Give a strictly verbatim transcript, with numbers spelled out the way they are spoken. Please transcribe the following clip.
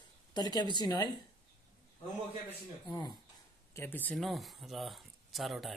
तैँले क्यापुचिनो है? म क्यापुचिनो। अँ, क्यापुचिनो र चारवटा।